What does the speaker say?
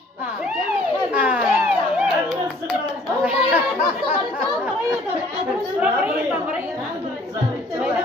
مريضة مريضة.